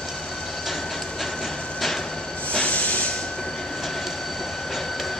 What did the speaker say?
(no speech)